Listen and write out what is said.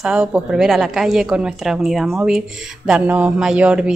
Pues volver a la calle con nuestra unidad móvil, darnos mayor